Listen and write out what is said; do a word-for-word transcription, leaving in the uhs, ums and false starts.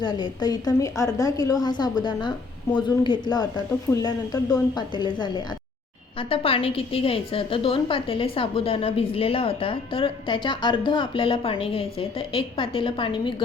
झाले. तर इथं मी अर्धा किलो हा साबुदाणा मोजून घेतला होता, तो फुलल्यानंतर दोन पातेले झाले. आता पाणी किती घ्यायचं? तर दोन पातेले साबुदाणा भिजलेला होता, तर त्याच्या अर्ध आपल्याला पाणी घ्यायचं आहे. तर एक पातेलं पाणी मी.